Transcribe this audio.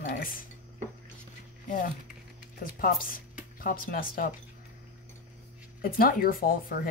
Nice. Yeah, because Pops messed up. It's not your fault for